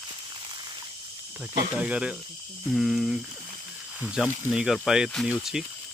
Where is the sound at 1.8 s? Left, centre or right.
Centre.